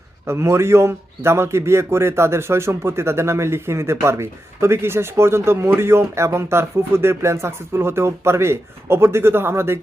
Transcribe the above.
মরিয়ম জামালকে বিয়ে করে তাদের সয় সম্পত্তি তাদের নামে লিখিয়ে নিতে পারবে। তবে কি শেষ পর্যন্ত মরিয়ম এবং তার ফুফুদের প্ল্যান সাকসেসফুল হতে পারবে? অপরদিকে তো আমরা দেখতে